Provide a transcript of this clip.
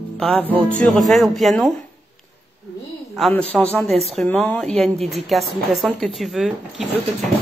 Bravo. Tu refais au piano? Oui. En changeant d'instrument, il y a une dédicace, une personne que tu veux, qui veut que tu lui